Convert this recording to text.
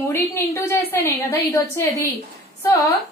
మూడింటిని ఇంటూ చేస్తేనే కదా ఇది వచ్చేది. సో